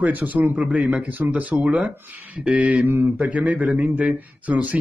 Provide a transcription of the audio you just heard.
C'è solo un problema, che sono da sola, perché a me veramente sono.